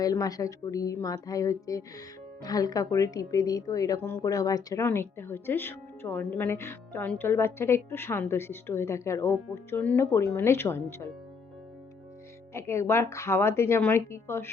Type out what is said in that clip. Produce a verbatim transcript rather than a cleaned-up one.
Oil massage করি, মাথায় হচ্ছে হালকা করে টিপে দিই। তো এরকম করে বাচ্চারা অনেকটা হচ্ছে মানে চঞ্চল বাচ্চারা একটু শান্তশিষ্ট হয়ে থাকে। আর ও প্রচণ্ড পরিমাণে চঞ্চল। এক একবার খাওয়াতে যে আমার কী কষ্ট।